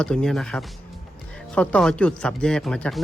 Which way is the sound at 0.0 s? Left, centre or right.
Centre.